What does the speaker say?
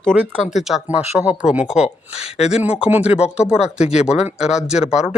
তড়িৎকান্তি চাকমা সহ প্রমুখ। এদিন মুখ্যমন্ত্রী বক্তব্য রাখতে গিয়ে বলেন, রাজ্যের 12টি